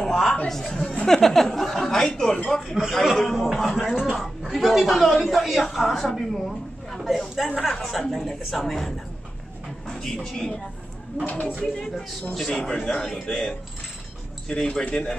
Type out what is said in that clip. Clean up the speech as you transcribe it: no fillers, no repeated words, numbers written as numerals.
Idol, bakit? Pag idol mo. Di ba, Tita Lolit, naiyak ka, sabi mo? Dahil nakakasad lang dahil kasama yung anak. Gigi. That's so Si River nga, ano din. Si River din, ano.